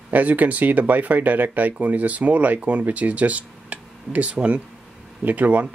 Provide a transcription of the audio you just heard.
As you can see, the Wi-Fi Direct icon is a small icon, which is just this one, little one.